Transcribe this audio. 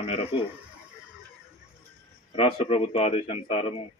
మేరకు రాష్ట్ర ప్రభుత్వ ఆదేశానుసారము.